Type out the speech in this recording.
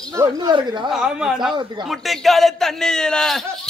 ஆமா, முட்டிக்கால தண்ணியில.